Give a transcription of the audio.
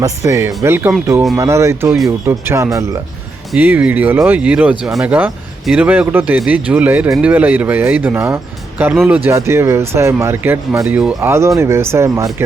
నమస్తే, welcome to మన రైతు యూట్యూబ్ ఛానల్. ఈ వీడియోలో ఈరోజు అనగా 21వ తేదీ జూలై 2025న కర్నూలు జాతీయ వ్యవసాయ మార్కెట్ మరియు ఆదోని వ్యవసాయ మార్కెట్.